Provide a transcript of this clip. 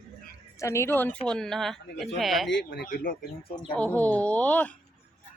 ตอนนี้โดนชนนะคะ เป็นแผล มันนี่ขึ้นรถกันยังชนกัน โอ้โห